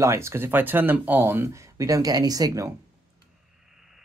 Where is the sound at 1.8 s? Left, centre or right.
Right.